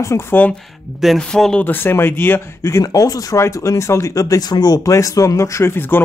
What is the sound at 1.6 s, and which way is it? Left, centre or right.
Speech, left.